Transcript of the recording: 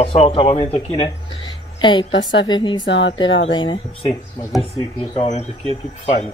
Só o acabamento aqui, né? É, e passar verniz na lateral daí, né? Sim, mas esse acabamento aqui é tu que faz, né?